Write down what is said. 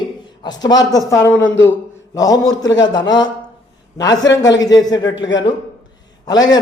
అష్టమార్థ స్థానమునందు లోహమూర్తులుగా ధన నాశనం కలిగజేసేటట్లుగాను, అలాగే.